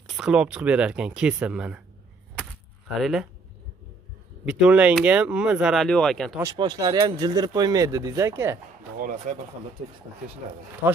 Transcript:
Qilib olib chiqib berar ekan, kesib mana. Qaranglar. Betonlaringga ham umuman zarari yo'q ekan. Tosh poshlari ham jildirib qo'ymaydi deysiz aka. Xudo xohlasa bir xilda tekis qilib teshiladi. Tosh.